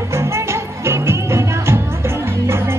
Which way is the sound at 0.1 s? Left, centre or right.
Right.